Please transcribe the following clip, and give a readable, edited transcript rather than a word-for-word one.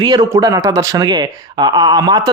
ಹಿರಿಯರು ಕೂಡ ನಟ ದರ್ಶನ್ಗೆ ಆ ಮಾತನ್ನು.